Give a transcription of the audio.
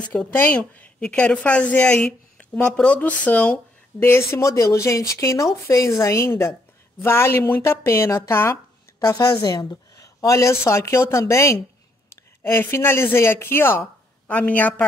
Que eu tenho e quero fazer aí uma produção desse modelo. Gente, quem não fez ainda, vale muito a pena, tá? Tá fazendo. Olha só, aqui eu também finalizei aqui, ó, a minha parte.